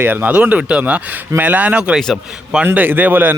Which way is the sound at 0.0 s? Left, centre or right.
Right.